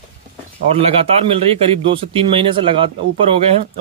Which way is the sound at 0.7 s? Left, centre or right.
Centre.